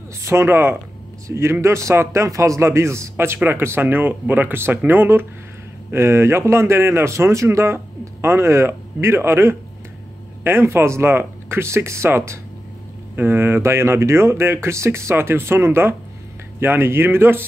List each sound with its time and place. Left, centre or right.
0.2 s speech: right